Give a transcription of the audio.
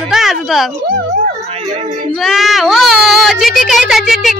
आज त। हो, चिटिकै छ, चिटिक।